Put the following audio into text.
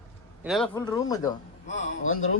ಇದೆಲ್ಲ full room ಇದು. ಒಂದು ರೂಮ್.